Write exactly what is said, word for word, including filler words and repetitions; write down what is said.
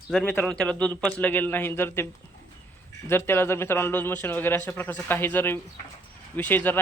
जर मित्रांनो त्याला दूध पचलं गेलं नाही, जर ते जर त्याला जर मित्रांनो लूज मोशन वगैरे अशा प्रकारचं काही जर विषय जर.